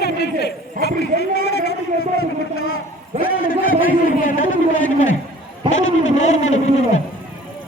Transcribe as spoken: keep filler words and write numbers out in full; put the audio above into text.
அப்படி சொன்னாலே கமிட்டிக்கு ஒத்துழைப்பு கொடுத்தா விளையாண்டுக்கா பரிசு கொடுப்பாங்க. பக்கத்து வாங்கிக்கோங்க. பக்கத்து கொடுத்துருங்க.